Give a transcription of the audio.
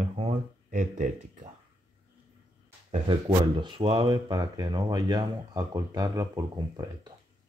Mejor estética. Les recuerdo, suave para que no vayamos a cortarla por completo.